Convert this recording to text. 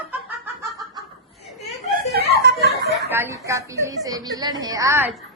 काली का पीली से मिलन है आज.